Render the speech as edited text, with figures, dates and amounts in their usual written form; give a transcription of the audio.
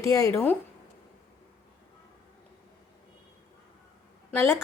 Ready ஆகிடும். நல்லா.